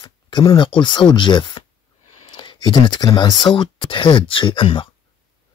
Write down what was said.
كما نقول صوت جاف. إذا نتكلم عن صوت حاد شيئا ما.